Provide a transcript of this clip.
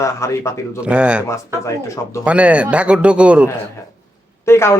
হাঁড়ি পাতিল যদি মাজতে যায় একটু শব্দ হয়। মানে ঢাকুর ঢুকুর। হ্যাঁ হ্যাঁ, তো এই কারণে।